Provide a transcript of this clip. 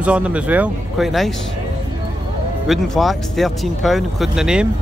On them as well, quite nice. Wooden plaques, £13 including the name.